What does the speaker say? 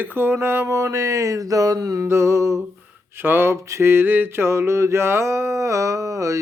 রেখো না মনের দ্বন্দ্ব, সব ছেড়ে চলো যাই।